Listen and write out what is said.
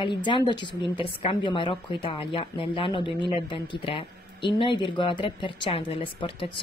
Focalizzandoci sull'interscambio Marocco-Italia, nell'anno 2023, il 9,3% delle esportazioni.